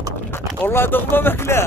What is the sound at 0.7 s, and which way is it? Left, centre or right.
Speech, left.